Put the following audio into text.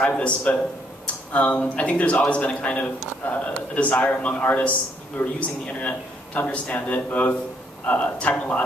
This, but I think there's always been a kind of a desire among artists who are using the internet to understand it both technologically.